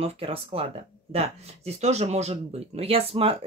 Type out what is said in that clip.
Расклада. Да, здесь тоже может быть. Но я